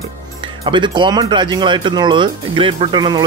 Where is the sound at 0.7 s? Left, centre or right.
Centre.